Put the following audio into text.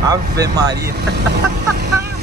Ave Maria.